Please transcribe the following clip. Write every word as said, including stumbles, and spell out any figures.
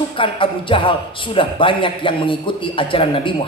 Pasukan Abu Jahal sudah banyak yang mengikuti ajaran Nabi Muhammad.